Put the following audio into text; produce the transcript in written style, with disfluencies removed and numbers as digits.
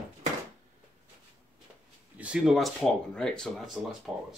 You've seen the Les Paul one, right? So that's the Les Paul one.